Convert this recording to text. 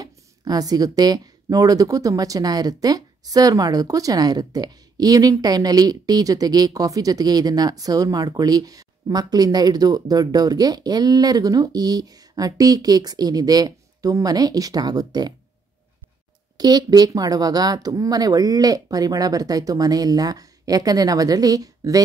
ಸಿಗುತ್ತೆ. ನೋಡೋದಕ್ಕೂ ತುಂಬ ಚೆನ್ನಾಗಿರುತ್ತೆ, ಸರ್ವ್ ಮಾಡೋದಕ್ಕೂ ಚೆನ್ನಾಗಿರುತ್ತೆ. ಈವ್ನಿಂಗ್ ಟೈಮ್ನಲ್ಲಿ ಟೀ ಜೊತೆಗೆ ಕಾಫಿ ಜೊತೆಗೆ ಇದನ್ನು ಸರ್ವ್ ಮಾಡ್ಕೊಳ್ಳಿ. ಮಕ್ಕಳಿಂದ ಹಿಡಿದು ದೊಡ್ಡವ್ರಿಗೆ ಎಲ್ಲರಿಗೂ ಈ ಟೀ ಕೇಕ್ಸ್ ಏನಿದೆ ತುಂಬಾ ಇಷ್ಟ ಆಗುತ್ತೆ. ಕೇಕ್ ಬೇಕ್ ಮಾಡುವಾಗ ತುಂಬಾ ಒಳ್ಳೆ ಪರಿಮಳ ಬರ್ತಾಯಿತ್ತು ಮನೆಯೆಲ್ಲ. ಯಾಕಂದರೆ ನಾವು ಅದರಲ್ಲಿ